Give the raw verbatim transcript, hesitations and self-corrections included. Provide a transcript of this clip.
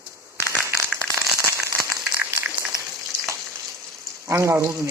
An ga rudu.